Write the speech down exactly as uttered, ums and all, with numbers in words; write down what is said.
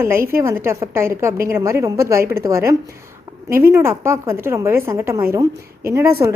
லைஃபே வந்துட்டு அஃபெக்ட் ஆயிருக்கு அப்படிங்கிற மாதிரி ரொம்ப பயப்படுத்துவார். நிவினோட அப்பாவுக்கு வந்துட்டு ரொம்பவே சங்கட்டமாயிரும். என்னடா சொல்கிற?